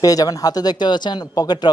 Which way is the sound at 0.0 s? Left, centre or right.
Left.